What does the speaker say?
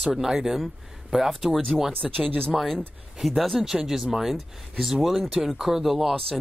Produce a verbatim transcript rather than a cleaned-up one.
Certain item, but afterwards he wants to change his mind. He doesn't change his mind. He's willing to incur the loss and